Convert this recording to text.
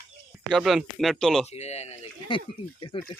Captain, net তোলো। ছিঁড়ে যায় না দেখি।